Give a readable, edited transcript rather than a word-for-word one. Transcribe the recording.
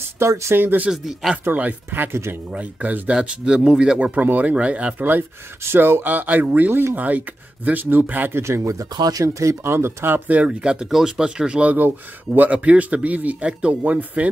Start saying this is the Afterlife packaging, right? Because that's the movie that we're promoting, right? Afterlife. So I really like this new packaging with the caution tape on the top there. You got the Ghostbusters logo, what appears to be the Ecto-1 fin.